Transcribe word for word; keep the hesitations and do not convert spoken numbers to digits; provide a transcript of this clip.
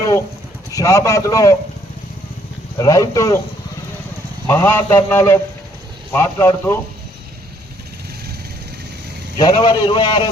షాబాద్లో రైతు మహాధర్నాలో మాట్లాడుతూ జనవరి ఇరవై ఆరో.